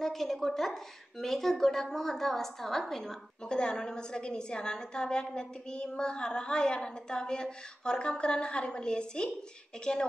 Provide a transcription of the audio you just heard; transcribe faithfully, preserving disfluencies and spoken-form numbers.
කෙනෙකුටත් මේක ගොඩක්ම හොඳ අවස්ථාවක් වෙනවා. මොකද ඇනොනිමස්ලගේ නිසි අනන්‍යතාවයක් නැතිවීම හරහා ඒ අනන්‍යතාවය හොරකම් කරන්න හරිම ලේසි. ඒ කියන්නේ.